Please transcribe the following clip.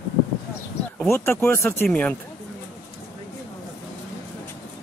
Вот такой ассортимент.